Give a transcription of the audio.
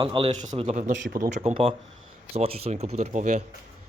Ale jeszcze sobie dla pewności podłączę kompa. Zobaczę, co mi komputer powie.